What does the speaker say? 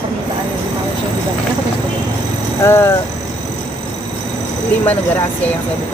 Permintaannya di Malaysia lebih banyak atau seperti apa? 5 negara Asia yang saya buka.